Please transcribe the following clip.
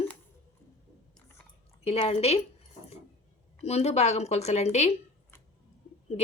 ఇలా అండి. ముందు భాగం కొలతలండి.